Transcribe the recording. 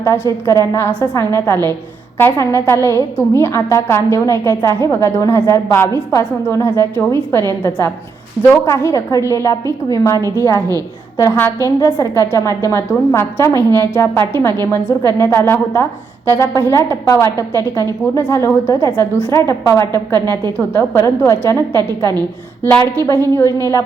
आता शेतकऱ्यांना असं सांगण्यात आलंय. काय सांगण्यात आलंय, तुम्ही आता कान देऊन ऐकायचं आहे. बघा, 2022पासून 2024पर्यंतचा जो काही रखडलेला पीक विमा निधी आहे, तर हा केंद्र सरकारच्या माध्यमातून मागच्या महिन्याच्या पाठीमागे मंजूर करण्यात आला होता. त्याचा पहिला टप्पा वाटप त्या ठिकाणी पूर्ण झालं होतं, त्याचा दुसरा टप्पा वाटप करण्यात येत होतं. परंतु अचानक त्या ठिकाणी लाडकी बहीण योजनेला